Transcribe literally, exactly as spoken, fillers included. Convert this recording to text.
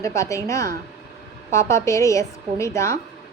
வந்து பார்த்தீங்கன்னா பாப்பா பேர் எஸ் புனிதா.